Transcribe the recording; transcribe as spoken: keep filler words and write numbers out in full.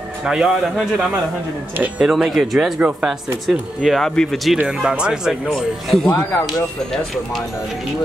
Now y'all at a hundred, I'm at a hundred and ten. It'll make your dreads grow faster too. Yeah, I'll be Vegeta in about ten seconds. Hey, why I got real finesse with mine though? You